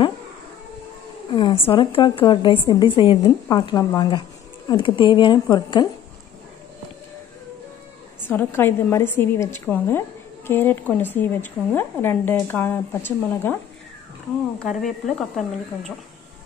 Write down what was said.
சொரக்காய் curd rice எப்படி செய்யறதுன்னு பார்க்கலாம் வாங்க. அதுக்கு தேவையான பொருட்கள்: சொரக்காய் இது மாதிரி சீவி வச்சுக்கோங்க, கேரட் கொஞ்சம் சீவி வச்சுக்கோங்க, 2 பச்சை மிளகாய், அப்புறம் கருவேப்பிலை, கொத்தமல்லி கொஞ்சம்.